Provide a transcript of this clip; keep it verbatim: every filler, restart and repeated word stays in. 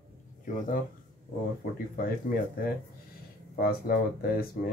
चौदह और forty five में आता है, फासला होता है इसमें।